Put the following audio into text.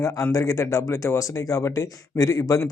అందరికైతే డబ్బులు అయితే వస్తున్నాయి కాబట్టి మీరు ఇబ్బంది.